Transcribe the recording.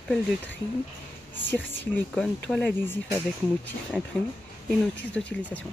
Pelle de tri, cire silicone, toile adhésif avec motif imprimé et notice d'utilisation.